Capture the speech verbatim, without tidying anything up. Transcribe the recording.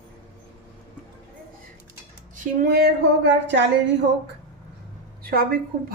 সিমুইয়ের হোক আর চালেরই হোক, সবই খুব।